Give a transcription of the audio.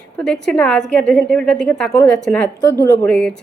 তো দেখছি না আজকে আর ড্রেসিং টেবিলটার দিকে তাকানো যাচ্ছে না, এত ধুলো পড়ে গেছে।